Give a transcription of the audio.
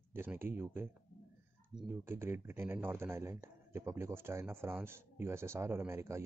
जिसमें कि UK, Great Britain and Northern Ireland, Republic of China, France, USSR और America.